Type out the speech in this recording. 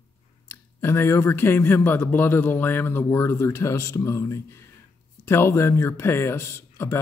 And they overcame him by the blood of the Lamb and the word of their testimony. Tell them your past about.